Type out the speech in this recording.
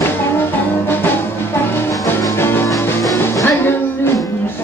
Hanging loose.